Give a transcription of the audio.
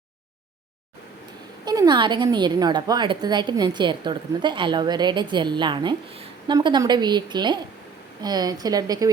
ഇനി നാരങ്ങ നീരിനോടൊപ്പം അടുത്തതായിട്ട് ഞാൻ ചേർത്ത് കൊടുക്കുന്നത് അലോവേറയുടെ ജെല്ലാണ്. നമുക്ക് നമ്മുടെ വീട്ടിൽ ചിലരുടെയൊക്കെ